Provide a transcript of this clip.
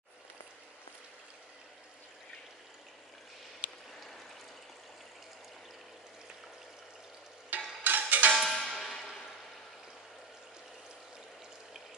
(no speech)